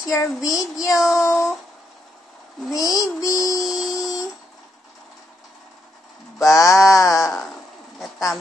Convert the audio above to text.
Your video, baby. Ba.